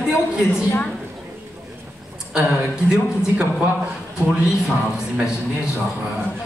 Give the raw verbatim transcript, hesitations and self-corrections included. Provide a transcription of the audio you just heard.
Gideon qui a dit, euh, Gideon qui dit comme quoi, pour lui, enfin, vous imaginez, genre, euh,